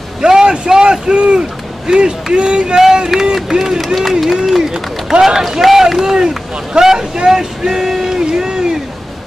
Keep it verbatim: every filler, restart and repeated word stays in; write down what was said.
Yaşasın işçilerin birliği, halkların kardeşliği.